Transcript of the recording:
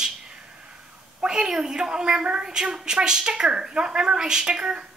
What you don't remember? It's my sticker. You don't remember my sticker?